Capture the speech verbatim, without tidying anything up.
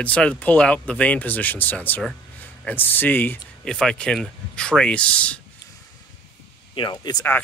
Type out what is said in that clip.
I decided to pull out the vane position sensor and see if I can trace, you know, its actual.